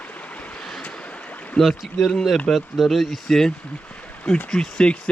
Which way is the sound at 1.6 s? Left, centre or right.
Left.